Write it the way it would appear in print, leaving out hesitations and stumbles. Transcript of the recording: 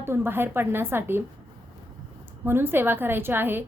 बाहेर पडण्यासाठी म्हणून सेवा करायची आहे.